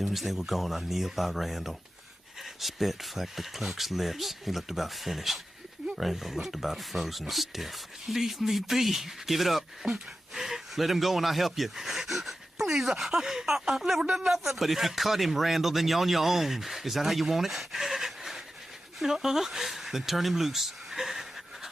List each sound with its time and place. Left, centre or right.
0.0 s a man's voice: centre